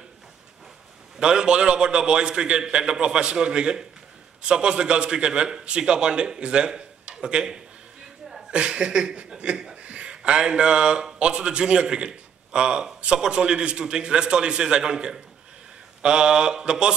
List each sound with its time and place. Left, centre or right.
1.2 s a man's voice: centre
9.8 s a man's voice: right